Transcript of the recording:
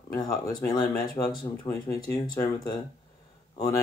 Hot Wheels mainline Matchbox from 2022, starting with the 09.